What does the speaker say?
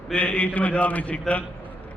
Ve eğitime devam edecekler.